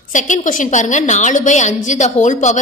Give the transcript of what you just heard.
Second question பாருங்க, 4/5 the whole power.